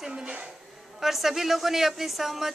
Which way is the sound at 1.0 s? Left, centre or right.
Centre.